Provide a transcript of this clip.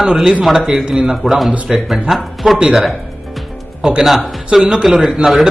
ನಾನು ರಿಲೀಸ್ ಮಾಡಕ್ಕೆ ಹೇಳ್ತೀನಿ ಅನ್ನೋ ಕೂಡ ಒಂದು ಸ್ಟೇಟ್ಮೆಂಟ್ ನ ಕೊಟ್ಟಿದ್ದಾರೆ, ಓಕೆನಾ? ಸೊ ಇನ್ನು ಕೆಲವರು ನಾವೆರಡು.